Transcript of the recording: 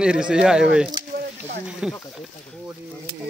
eri se आए हुए।